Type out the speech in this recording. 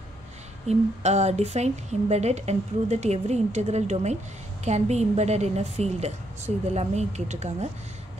Define embedded and prove that every integral domain can be embedded in a field. So இதெல்லாமே கேட்டிருக்காங்க.